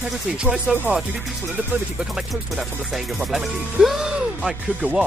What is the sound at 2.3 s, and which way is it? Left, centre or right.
Speech, centre.